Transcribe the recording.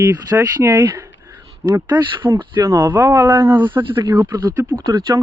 I wcześniej też funkcjonował, ale na zasadzie takiego prototypu, który ciągle